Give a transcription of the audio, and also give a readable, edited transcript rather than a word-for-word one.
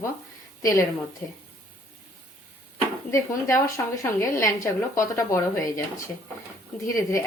তেলের মধ্যে। দেখুন, দেওয়ার সঙ্গে সঙ্গে ল্যাংচাগুলো কতটা বড় হয়ে যাচ্ছে ধীরে ধীরে।